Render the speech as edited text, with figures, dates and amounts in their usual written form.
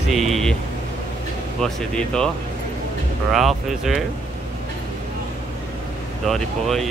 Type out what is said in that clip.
Si Boss dito, Ralph is here. Dodie Boy.